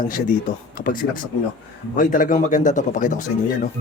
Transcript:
Siya dito kapag sinaksak nyo. Okay, talagang maganda to. Papakita ko sa inyo yan, no?